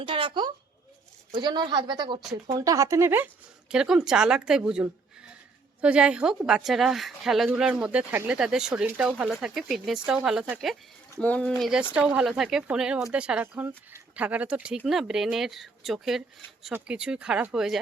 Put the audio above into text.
ফোনটা রাখো, ওই জন্য ওর হাত ব্যথা করছে। ফোনটা হাতে নেবে, কিরকম চালাক তাই বুঝুন। তো যাই হোক, বাচ্চারা খেলাধুলার মধ্যে থাকলে তাদের শরীরটাও ভালো থাকে, ফিটনেসটাও ভালো থাকে, মন মেজাজটাও ভালো থাকে। ফোনের মধ্যে সারাক্ষণ থাকাটা তো ঠিক না, ব্রেনের, চোখের সব কিছুই খারাপ হয়ে যায়।